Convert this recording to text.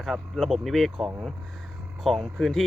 ครับระบบนิเวศของพื้นที่